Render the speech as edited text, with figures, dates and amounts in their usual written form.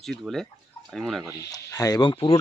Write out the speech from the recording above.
উচিত বলে আমি মনে করি। হ্যাঁ, এবং পুরো।